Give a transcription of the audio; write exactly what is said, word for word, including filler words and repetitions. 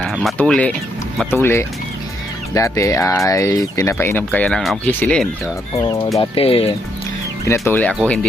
Matuli, matuli. Dati ay pinapainom kayo ng amoxicillin. So ako dati tinatuli ako, hindi.